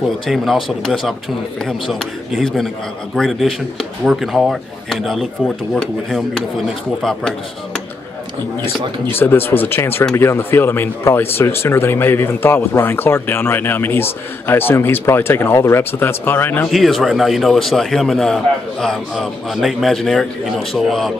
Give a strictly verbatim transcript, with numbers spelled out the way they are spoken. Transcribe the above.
For the team and also the best opportunity for him. So again, he's been a, a great addition, working hard, and I look forward to working with him, you know, for the next four or five practices. You, you said this was a chance for him to get on the field. I mean, probably sooner than he may have even thought with Ryan Clark down right now. I mean, he's, I assume he's probably taking all the reps at that spot right now. He is right now. You know, it's uh, him and uh, uh, uh, Nate Magineric. You know, so uh,